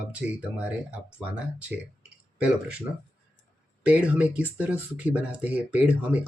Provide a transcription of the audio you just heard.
છે એ તમારે આપવાના છે. પહેલો પ્રશ્ન, पेड़ हमें किस तरह सुखी बनाते हैं? पेड़ हमें।